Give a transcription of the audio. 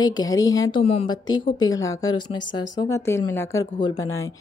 गहरी हैं तो मोमबत्ती को पिघलाकर उसमें सरसों का तेल मिलाकर घोल बनाएं।